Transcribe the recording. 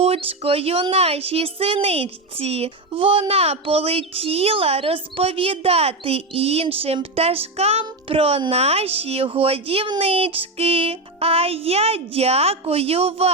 Ручкою нашій синичці. Вона полетіла розповідати іншим пташкам про наші годівнички. А я дякую вам.